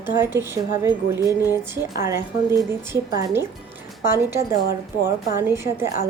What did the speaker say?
হয় ঠিক সেভাবে গলিয়ে নিয়েছি। আর এখন দিয়ে দিচ্ছি পানি। পানিটা দেওয়ার পর পানির সাথে আলু।